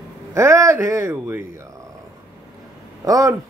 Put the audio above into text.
And here we are on